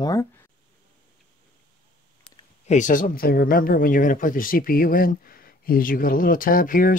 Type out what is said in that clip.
More. Okay, so something to remember when you're going to put the CPU in is you've got a little tab here.